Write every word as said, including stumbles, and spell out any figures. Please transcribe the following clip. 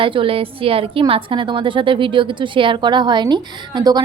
চলে এসেছি আর কি। মাঝখানে তোমাদের সাথে ভিডিও কিছু শেয়ার করা হয়নি দোকানে।